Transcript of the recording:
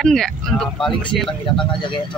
Nggak untuk Paling sih datang aja kayak.